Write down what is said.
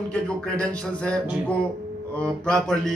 उनके जो क्रेडेंशियल्स है, उनको प्रॉपरली।